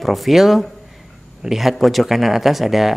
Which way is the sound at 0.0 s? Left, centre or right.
Centre.